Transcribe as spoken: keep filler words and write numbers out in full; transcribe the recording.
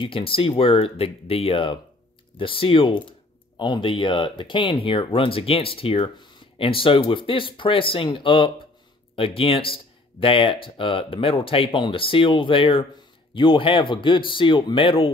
You can see where the, the, uh, the seal on the, uh, the can here runs against here. And so with this pressing up against that, uh, the metal tape on the seal there, you'll have a good seal metal.